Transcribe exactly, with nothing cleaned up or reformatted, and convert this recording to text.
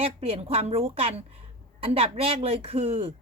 ลกเปลี่ยนความรู้กัน อันดับแรกเลยคือ